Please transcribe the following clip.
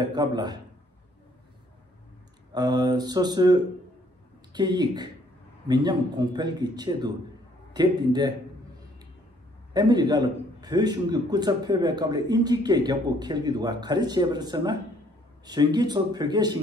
སྐབས་ལ། སོ་སོའི་སྐད་ཡིག་མི་ཉམས་གོང་འཕེལ་གྱི་ཆེད་དུ་དེབ་འདི་འདྲ། ཨ་མི་རི་ཀ་ལ་བོད་གཞུང་གི་སྐུ་ཚབ་ཕེབས་པའི་སྐབས་ལ་དབྱིན་ཇིའི་སྐད་རྒྱག་དགོས་འཁེལ་གྱི་འདུག་བ། ག་རེ་བྱས་པ་རེད་ཟེར་ན། གཞོན་སྐྱེས་ཚོ་བོད་སྐད་ཤེས།